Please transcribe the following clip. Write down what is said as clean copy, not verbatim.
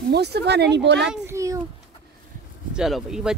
مصطفیٰ نے نہیں بولا۔ Thank you. چلو بھئی۔